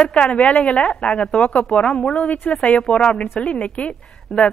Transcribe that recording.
அதற்கான வேலைகளை நாங்க துவக்க போறோம், முழு வீச்சுல செய்ய போறோம் அப்படின்னு சொல்லி இன்னைக்கு இந்த